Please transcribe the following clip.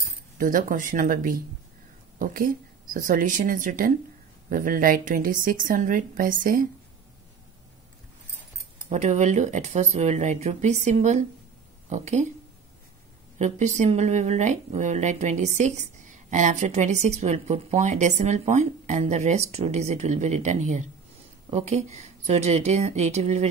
Do the question number B. Okay, so solution is written. We will write 2600 paise. What we will do, at first we will write rupee symbol. Okay, rupee symbol we will write 26, and after 26 we will put point, decimal point, and the rest two digit will be written here. Okay, so it will be